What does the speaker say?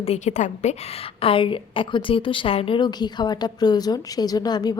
দেখে থাকবে। আর এখন যেহেতু সায়নেরও ঘি খাওয়াটা প্রয়োজন, সেই জন্য আমি